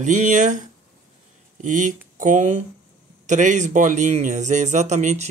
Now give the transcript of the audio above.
Linha e com três bolinhas. É exatamente